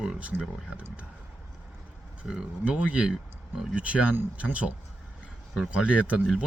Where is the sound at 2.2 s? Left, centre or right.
Centre.